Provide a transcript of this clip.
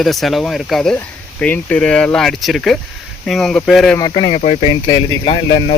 செலவும் இருக்காது. பெயிண்ட்டு எல்லாம் அடிச்சிருக்கு. நீங்கள் உங்கள் பேரை மட்டும் நீங்கள் போய் பெயிண்டில் எழுதிக்கலாம். இல்லை இன்னொரு.